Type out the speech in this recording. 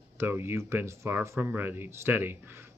Though you've been far from steady.